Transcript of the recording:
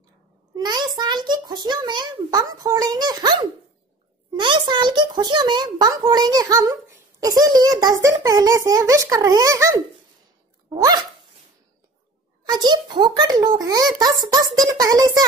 नए साल की खुशियों में बम फोड़ेंगे हम, नए साल की खुशियों में बम फोड़ेंगे हम, इसीलिए 10 दिन पहले से विश कर रहे हैं हम। वाह, अजीब फोकट लोग हैं, 10-10 दिन पहले से।